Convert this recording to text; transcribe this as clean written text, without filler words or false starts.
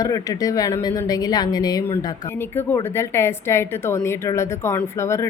ഇട്ടിട്ട് വേണമെന്നുണ്ടെങ്കിൽ അങ്ങനെയും ഉണ്ടാക്കാം. എനിക്ക് കൂടുതൽ ടേസ്റ്റായിട്ട് തോന്നിയിട്ടുള്ളത് കോൺഫ്ലവർ.